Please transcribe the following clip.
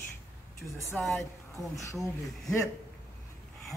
To the side, control the hip.